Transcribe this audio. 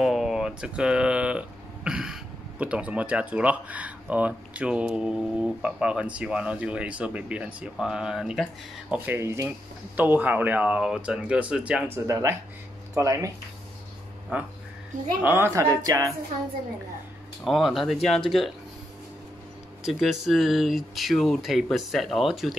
哦，这个不懂什么家族咯，哦，就宝宝很喜欢咯，就黑色 baby 很喜欢。你看，OK，已经斗好了，整个是这样子的，来，过来没？啊，哦，他的家是放这边的。哦，他的家这个是 two table set 哦，two。